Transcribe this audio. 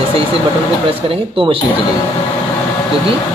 जैसे इसे बटन को प्रेस करेंगे तो मशीन चलेगी, क्योंकि।